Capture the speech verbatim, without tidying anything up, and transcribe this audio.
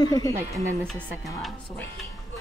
Like, and then this is second last. So like.